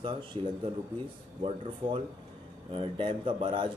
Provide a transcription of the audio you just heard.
का Sri Lankan rupees, waterfall dam का barrage.